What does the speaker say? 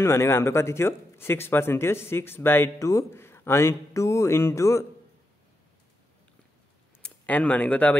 भनेको हाम्रो कति थियो? 6% थियो। 6/2 अनि 2 इन्टु एन भनेको त अब।